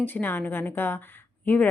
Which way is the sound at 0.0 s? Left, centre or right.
Left.